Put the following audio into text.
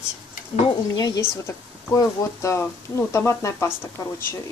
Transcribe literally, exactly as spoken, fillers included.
Но у меня есть вот такое вот, ну, томатная паста, короче.